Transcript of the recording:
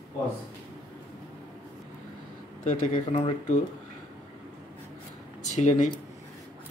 তো এটাকে এখন আমরা একটু ছিলে নেই।